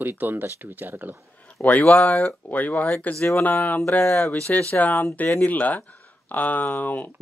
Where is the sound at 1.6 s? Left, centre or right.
Left.